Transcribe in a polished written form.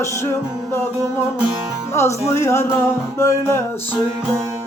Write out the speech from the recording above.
Başımda duman, nazlı yara böyle söyle.